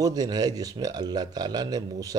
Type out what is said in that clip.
वो दिन है जिसमें अल्लाह ताला ने मूसा।